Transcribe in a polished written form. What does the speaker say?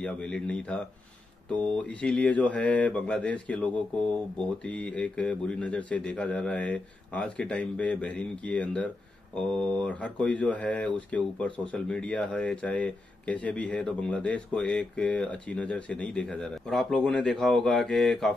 या वैलिड नहीं था। तो इसीलिए जो है बांग्लादेश के लोगों को बहुत ही एक बुरी नज़र से देखा जा रहा है आज के टाइम पे बहरीन के अंदर। और हर कोई जो है उसके ऊपर सोशल मीडिया है चाहे कैसे भी है, तो बांग्लादेश को एक अच्छी नज़र से नहीं देखा जा रहा है। और आप लोगों ने देखा होगा कि काफ़ी।